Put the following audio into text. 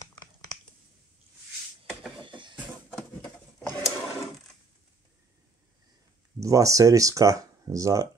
Dva serijska za